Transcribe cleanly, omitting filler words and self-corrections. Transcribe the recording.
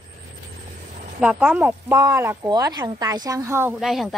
Và có một bo là của thần tài san hô. Đây thần tài.